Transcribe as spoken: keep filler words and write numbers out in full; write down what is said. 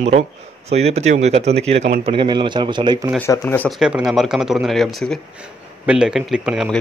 நம்புறோம். ஸோ இதை பற்றி உங்கள் கருத்து வந்து கீழே கமெண்ட் பண்ணுங்கள். மேலும் நம்ம சேனல் லைக் பண்ணுங்கள், ஷேர் பண்ணுங்கள், சப்ஸ்கிரைப் பண்ணுங்கள். மறக்காம தொடர்ந்து நிறைய அப்டேட்ஸுக்கு bell icon click பண்ணுங்கள்.